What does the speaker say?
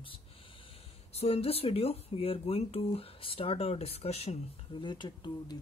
So in this video we are going to start our discussion related to the